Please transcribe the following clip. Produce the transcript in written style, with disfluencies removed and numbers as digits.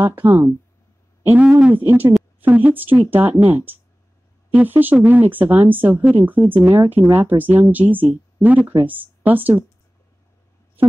.com. Anyone with internet from hitstreet.net. The official remix of I'm So Hood includes American rappers Young Jeezy, Ludacris, Busta. From